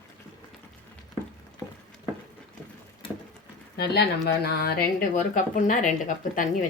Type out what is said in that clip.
நல்லா நம்ம நான் ஒரு கப்புன்னா 2 கப்பு தண்ணி.